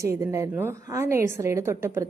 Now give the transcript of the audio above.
ചെയ്തിട്ടുണ്ടായിരുന്നു. ആ നഴ്സറിയുടെ തൊട്ടപ്പുറത്ത്.